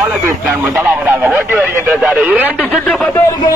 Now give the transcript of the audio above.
பாலகிருஷ்ணன் முதலாவதாக ஓட்டி வருகின்ற சார். 2 சுற்று 10.